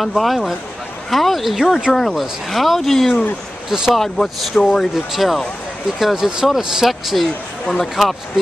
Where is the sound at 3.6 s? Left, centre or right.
Centre.